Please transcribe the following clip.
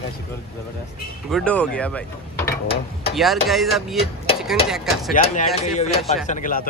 Good हो गया भाई। यार गाइस अब ये चिकन चेक कर सकते हो कैसे फ्रेश है। पाकिस्तान के।